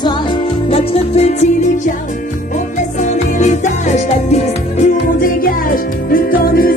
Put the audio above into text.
Notre petit Lucas, on laisse en héritage la piste, nous on dégage, le temps nous.